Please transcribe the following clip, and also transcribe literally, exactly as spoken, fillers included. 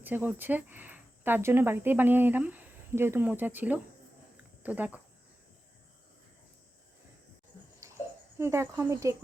ইচ্ছে করছে, তার জন্য বাড়িতেই বানিয়ে নিলাম, যেহেতু মোচা ছিল। তো দেখো দেখো আমি।